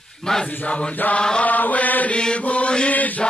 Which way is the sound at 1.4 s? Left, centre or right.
Left.